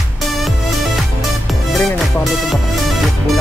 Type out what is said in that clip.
Diri may nagpalit ba?